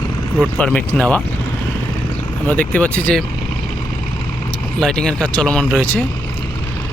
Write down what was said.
Route permit নেওয়া। আমরা দেখতে পাচ্ছি যে লাইটিংয়ের কাজ চলমান রয়েছে।